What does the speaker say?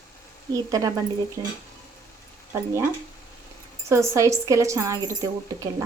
ಈ ಥರ ಬಂದಿದೆ ಫ್ರೆಂಡ್ಸ್ ಪಲ್ಯ. ಸೊ ಸೈಡ್ಸ್ಗೆಲ್ಲ ಚೆನ್ನಾಗಿರುತ್ತೆ ಊಟಕ್ಕೆಲ್ಲ.